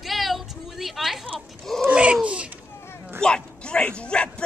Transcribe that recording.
Go to the IHOP. Witch! What great